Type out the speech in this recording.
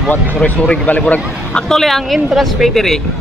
What suri-suri gibali murag. Actually ang entrance fee diri.